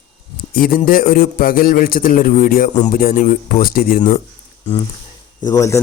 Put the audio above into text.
ഇതിന്റെ ഒരു പകൽ വെളിച്ചത്തിലുള്ളൊരു വീഡിയോ മുമ്പ് ഞാൻ പോസ്റ്റ് ചെയ്തിരുന്നു. ഇതുപോലെ തന്നെ.